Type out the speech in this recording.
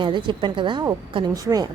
అదే చెప్పాను కదా, ఒక్క నిమిషమే.